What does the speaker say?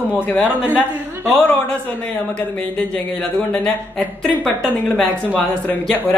Okay, വേറെ ഒന്നല്ല, over orders വന്നു കഴിഞ്ഞാൽ നമുക്കത് മെയിൻറ്റെയിൻ ചെയ്യാൻ കഴിയില്ല. അതുകൊണ്ട് തന്നെ എത്രയും പെട്ടെന്ന് നിങ്ങൾ മാക്സിമം വാങ്ങാൻ ശ്രമിക്കുക.